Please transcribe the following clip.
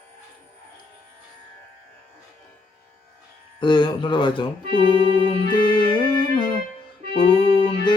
അത് ഒന്നുകൂടെ വായിച്ചോ. പൂന്തേന.